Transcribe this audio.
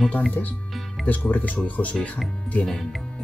Mutantes, descubre que su hijo y su hija tienen